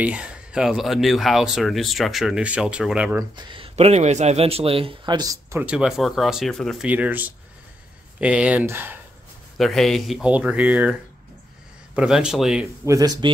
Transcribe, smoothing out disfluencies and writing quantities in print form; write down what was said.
Of a new house or a new structure, a new shelter, whatever. But anyways, I just put a 2x4 across here for their feeders and their hay holder here. But eventually, with this being